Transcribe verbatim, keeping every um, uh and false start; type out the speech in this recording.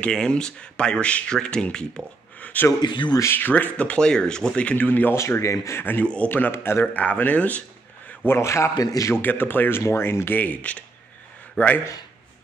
Games by restricting people. So if you restrict the players, what they can do in the All-Star game, and you open up other avenues, what'll happen is you'll get the players more engaged, right?